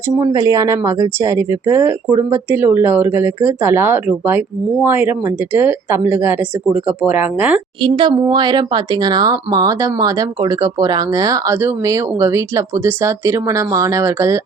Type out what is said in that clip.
முன் வெளியான மகிழ்ச்சி அறிவிப்பு, குடும்பத்தில் உள்ளவர்களுக்கு தலா ரூபாய் 3000 வந்துட்டு தமிழக அரசு கொடுக்க போகிறாங்க. இந்த 3000 பார்த்தீங்கன்னா மாதம் மாதம் கொடுக்க போகிறாங்க. அதுவுமே உங்கள் வீட்டில் புதுசாக திருமணமானவர்கள்.